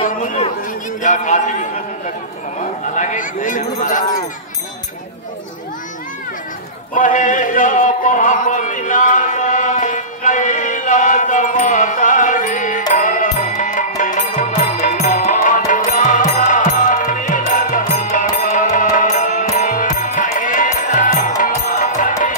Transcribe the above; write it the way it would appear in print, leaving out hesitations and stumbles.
ముందు కాశీ విశ్వేశ్వరుని దర్శిస్తున్నామా? అలాగే. మహేశ పాప వినాశ కైలాస వాసారి.